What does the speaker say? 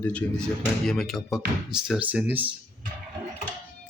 Edeceğiniz yemek yapmak isterseniz.